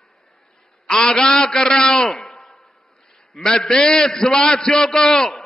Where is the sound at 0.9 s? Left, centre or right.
Centre.